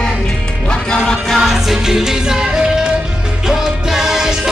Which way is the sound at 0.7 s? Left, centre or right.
Centre.